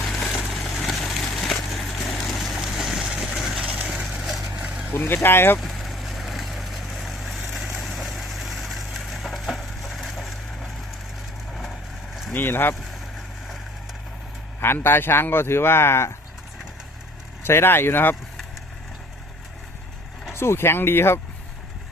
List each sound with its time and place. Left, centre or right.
0.2 s vehicle: centre
0.9 s a sound: centre
4.2 s vehicle: centre
4.9 s speech: left
5.5 s vehicle: centre
7.8 s a sound: centre
11.5 s vehicle: centre
12.3 s speech: left
14.6 s speech: left
17.4 s speech: left
20.3 s speech: left